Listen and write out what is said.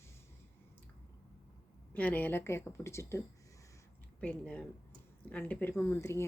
ഞാൻ ഏലക്കയൊക്കെ പൊടിച്ചിട്ട് പിന്നെ അണ്ടിപ്പരിപ്പ് മുന്തിരിങ്ങ.